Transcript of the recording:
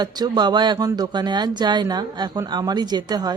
বাবা এখন দোকানে আর যায় না, এখন আমারই যেতে হয়।